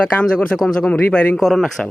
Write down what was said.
কাম যে করছে কমসে কম রিপেয়ারিং করন নাকসাল।